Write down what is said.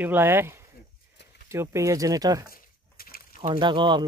Tube लाया है, tube पे ये जनरेटर होंडा को।